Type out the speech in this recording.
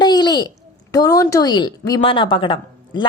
കാനഡയിലെ ടൊറോന്റോയിൽ വിമാനാപകടം.